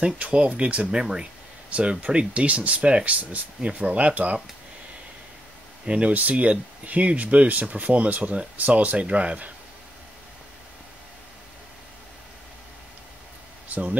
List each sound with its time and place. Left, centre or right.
0.0 s speech: right
0.9 s speech: centre
1.7 s speech: right
5.9 s speech: right
13.7 s speech: right